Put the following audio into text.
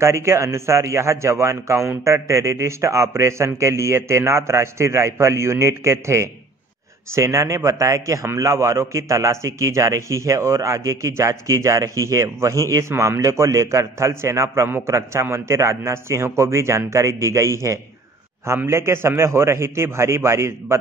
जानकारी के अनुसार यह जवान counter terrorist operation के लिए तैनात राष्ट्रीय राइफल यूनिट के थे। सेना ने बताया कि हमलावरों की तलाशी की जा रही है और आगे की जांच की जा रही है। वहीं इस मामले को लेकर थल सेना प्रमुख रक्षा मंत्री राजनाथ सिंह को भी जानकारी दी गई है। हमले के समय हो रही थी भारी बारिश।